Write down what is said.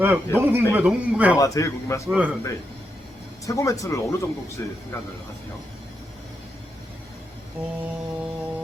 네, 너무 궁금해, 너무 궁금해요. 아마 제일 궁금하실 것 같은데 최고 매출을 어느 정도 혹시 생각을 하세요?